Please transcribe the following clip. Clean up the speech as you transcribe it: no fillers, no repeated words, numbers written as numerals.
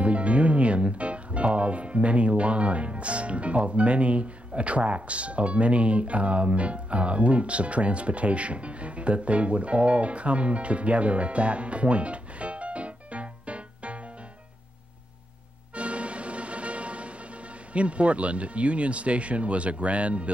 The union of many lines, of many tracks, of many routes of transportation, that they would all come together at that point. In Portland, Union Station was a grand